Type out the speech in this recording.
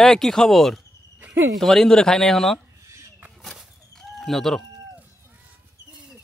এই কি খবর তোমার? ইন্দুরে খাই নাই এখনো? না ধরো।